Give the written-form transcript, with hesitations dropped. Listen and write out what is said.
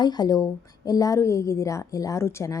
Hi hello, ಎಲ್ಲರೂ ಹೇಗಿದ್ದೀರಾ? ಎಲ್ಲರೂ ಚೆನ್ನಾಗಿ.